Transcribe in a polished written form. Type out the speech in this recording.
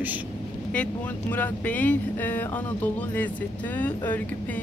Evet, Murat Bey, Anadolu lezzeti, örgü peynir.